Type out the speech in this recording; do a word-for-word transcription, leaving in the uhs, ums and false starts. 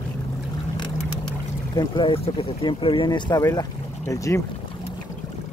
Templa esto, que se tiemple bien esta vela, el jib.